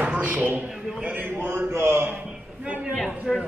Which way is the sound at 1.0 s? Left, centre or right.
Right.